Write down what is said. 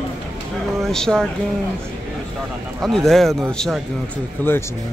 You know, shotguns. I need to add another shotgun to the collection, man.